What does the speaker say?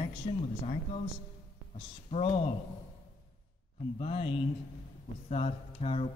With his ankles, a sprawl combined with that.